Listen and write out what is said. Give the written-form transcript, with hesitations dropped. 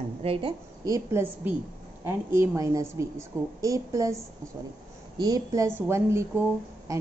Right है? A plus b and a minus b. इसको a plus 1 लिखो. And.